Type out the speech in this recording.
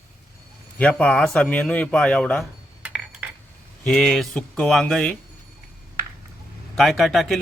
ह्या पहा, असा मेनू आहे पहा एवढा. हे सुक्क वांग आहे. काय काय टाकेल?